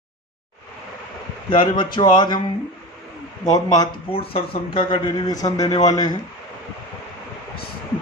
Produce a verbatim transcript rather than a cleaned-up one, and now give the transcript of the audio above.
प्यारे बच्चों, आज हम बहुत महत्वपूर्ण सर्वसमिका का डेरिवेशन देने वाले हैं।